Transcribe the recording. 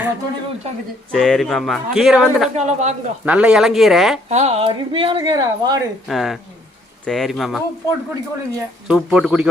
துணியில் சந்தைக்கு. சரி மாமா, கீரை வந்து நல்லா வாங்குங்க. நல்ல இளங்கீரை. அருமையான கீரை வாடு. சரி மாமா. சூப் போட்டு குடிக்கணும். சூப் போட்டு குடிக்க.